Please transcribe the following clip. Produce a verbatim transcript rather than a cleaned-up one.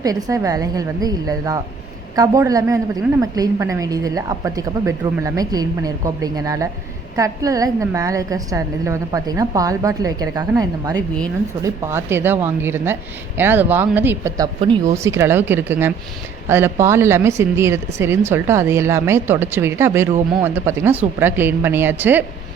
பெருசாக வேலைகள் வந்து இல்லை தான். கபோர்டு எல்லாமே வந்து பார்த்திங்கன்னா நம்ம க்ளீன் பண்ண வேண்டியது இல்லை. அப்போதைக்கு பெட்ரூம் எல்லாமே க்ளீன் பண்ணியிருக்கோம் அப்படிங்கிறனால. கட்டிலெல்லாம் இந்த மேலே இருக்க ஸ்டாண்ட் இதில் வந்து பார்த்திங்கன்னா பால் பாட்டில் வைக்கிறதுக்காக நான் இந்த மாதிரி வேணும்னு சொல்லி பார்த்தே தான் வாங்கியிருந்தேன். ஏன்னா அது வாங்கினது இப்போ தப்புன்னு யோசிக்கிற அளவுக்கு இருக்குங்க. அதில் பால் எல்லாமே சிந்திடுது சரின்னு சொல்லிட்டு அது எல்லாமே தொடச்சி விட்டுட்டு அப்படியே ரூமும் வந்து பார்த்திங்கன்னா சூப்பராக க்ளீன் பண்ணியாச்சு.